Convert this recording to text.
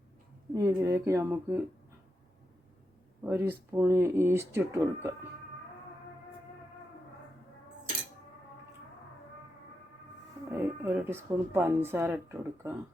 ഇനി ഇതിലേക്ക് നമുക്ക് ഒരു സ്പൂൺ ഈസ്റ്റ് ഇട്ട് കൊടുക്കുക. ഒരു ടീസ്പൂൺ പഞ്ചസാര ഇട്ട് കൊടുക്കുക.